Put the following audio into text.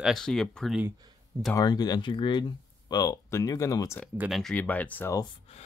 Actually a pretty darn good entry grade. Well, the new Gundam was a good entry by itself.